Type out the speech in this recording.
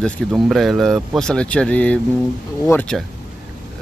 Deschid umbrelă, poți să le ceri orice.